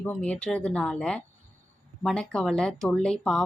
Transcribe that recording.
தீபம் ஏற்றுறதுனால மனக்கவலை, தொல்லை, பாவ.